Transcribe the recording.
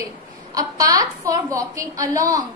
A path for walking along.